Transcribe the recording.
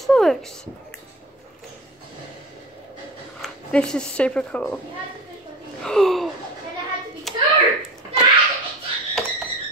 Looks. This is super cool. And it had to be two!